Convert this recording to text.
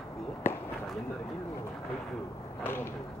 나 옛날에 1로 데이트 바로 가면.